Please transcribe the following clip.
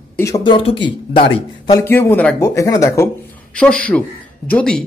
এই শব্দের অর্থ কি? দাড়ি। তাহলে কিভাবে মনে রাখবো? এখানে দেখো, শ্বশ্রু, যদি